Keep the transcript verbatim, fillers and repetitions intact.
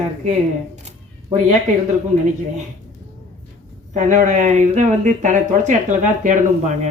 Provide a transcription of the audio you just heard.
ஒரு ஏக்கம் இருந்திருக்கும்னு நினைக்கிறேன். தன்னோட இதை வந்து தன்னை தொலைச்ச இடத்துல தான் தேடணும்பாங்க.